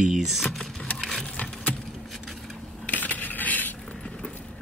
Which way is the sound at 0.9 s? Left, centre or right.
Centre.